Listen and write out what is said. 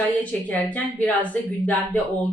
Çekerken biraz da gündemde oldu.